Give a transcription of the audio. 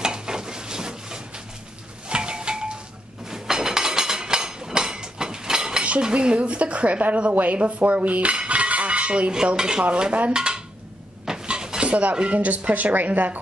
Should we move the crib out of the way before we actually build the toddler bed? So that we can just push it right into that